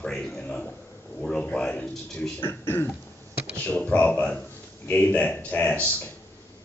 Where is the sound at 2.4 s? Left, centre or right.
Left.